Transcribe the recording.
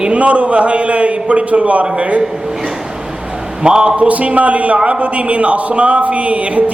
இன்னொரு வகையில் இப்படி சொல்வார்கள், மா குசிம லில் ஆபுதி மின் அஸ்னாஃபி.